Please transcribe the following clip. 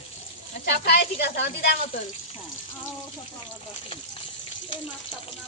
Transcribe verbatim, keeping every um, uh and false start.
সব খায় ঠিক আছে, আমার দিদার মতন। হ্যাঁ।